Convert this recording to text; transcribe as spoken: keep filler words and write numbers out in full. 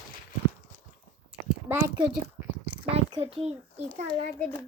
Ben kötü ben kötü insanlar da.